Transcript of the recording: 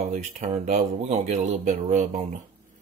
All these turned over. We're going to get a little bit of rub on the